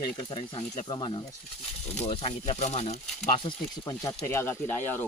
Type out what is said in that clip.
खेडेकर सरांनी सांगितल्याप्रमाणे 62 175 या जातीला या रोग.